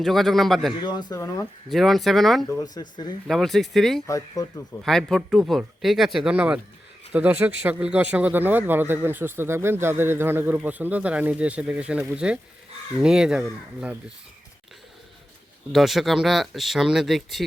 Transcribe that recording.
যোগাযোগ নাম্বার দেন। 0171 0171 663 663 5424। 5424। ঠিক আছে, ধন্যবাদ। তো দর্শক, সকলকে অসংখ্য ধন্যবাদ। ভালো থাকবেন, সুস্থ থাকবেন। যাদের এই ধরনের গরু পছন্দ, তারা নিজে এসে দেখে শুনে বুঝে নিয়ে যাবেন। আল্লাহ হাফিজ। দর্শক, আমরা সামনে দেখছি।